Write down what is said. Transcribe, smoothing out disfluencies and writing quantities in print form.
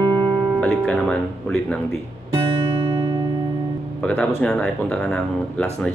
Balik ka naman ulit ng D. Pagkatapos niyan ay punta ka ng last na